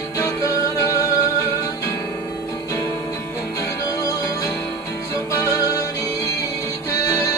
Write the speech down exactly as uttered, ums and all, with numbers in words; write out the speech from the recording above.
だから僕のそばにいて。